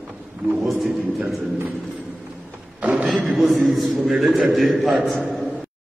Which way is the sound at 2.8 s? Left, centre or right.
Right.